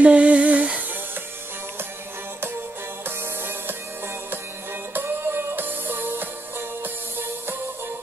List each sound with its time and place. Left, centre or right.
0.0 s music: right
4.9 s music: right